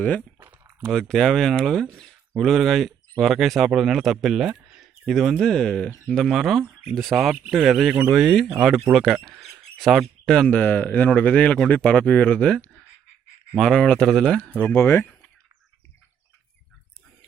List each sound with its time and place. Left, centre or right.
0.2 s a sound: right
0.8 s speech: centre
10.5 s a man's voice: left
14.8 s speech: left